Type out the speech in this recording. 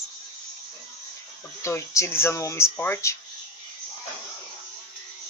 Eu estou utilizando o Home Sport.